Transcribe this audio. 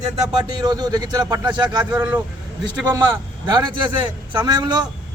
Janata party ఈరోజు జగిత్యాల పట్టణ శాఖ ఆధ్వర్యంలో దిష్టిబొమ్మ దహన చేసే సమయంలో.